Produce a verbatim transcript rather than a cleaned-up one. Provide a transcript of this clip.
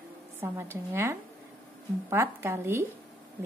Sama dengan empat kali.